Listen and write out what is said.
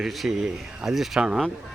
மகிழ்ச்சி அதிஷ்டானம்.